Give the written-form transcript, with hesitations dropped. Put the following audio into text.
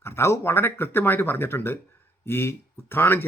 കർത്താവ് വളരെ കൃത്യമായിട്ട് പറഞ്ഞിട്ടുണ്ട്, ഈ ഉത്ഥാനം.